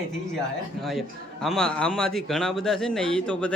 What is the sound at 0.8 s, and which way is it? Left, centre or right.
A man's voice, centre.